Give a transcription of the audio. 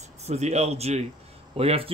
for the LG. All you have to